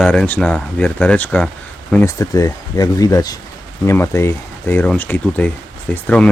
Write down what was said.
Ręczna wiertareczka. No niestety, jak widać, nie ma tej rączki tutaj z tej strony.